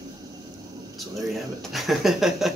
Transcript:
So there you have it.